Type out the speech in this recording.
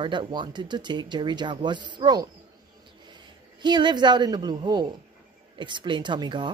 That wanted to take Jerry Jaguar's throne. He lives out in the Blue Hole, explained Tomiga.